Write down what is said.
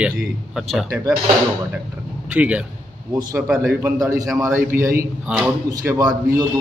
जी। अच्छा। भट्टे पे फेल होगा ट्रैक्टर। ठीक है। वो उससे पहले भी 45 MRIPI। हाँ। और उसके बाद भी वो।